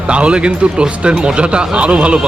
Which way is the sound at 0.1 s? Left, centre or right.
Right.